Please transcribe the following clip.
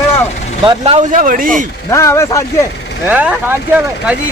બદલાવ છે વળી. ના, હવે ચાલશે. હે? ચાલશે હવે. હજી.